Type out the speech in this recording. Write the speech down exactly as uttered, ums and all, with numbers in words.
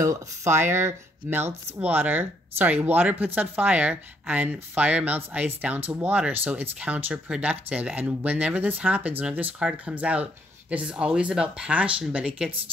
So fire melts water. Sorry, water puts out fire, and fire melts ice down to water. So it's counterproductive. And whenever this happens, whenever this card comes out, this is always about passion, but it gets